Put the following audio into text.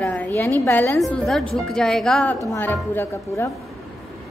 रहा है, यानी बैलेंस उधर झुक जाएगा तुम्हारा पूरा का पूरा।